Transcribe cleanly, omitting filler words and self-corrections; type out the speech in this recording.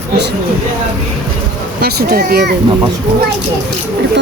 500 টাকা দিয়ে দেবেন। না, 500 টাকা।